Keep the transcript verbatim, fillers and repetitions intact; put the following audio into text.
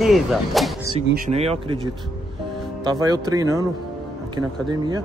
Seguinte, nem eu acredito. Tava eu treinando aqui na academia.